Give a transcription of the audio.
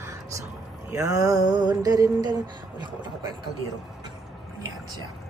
So, yan. Darin, darin. Wala ko kay kaldero. Yan siya.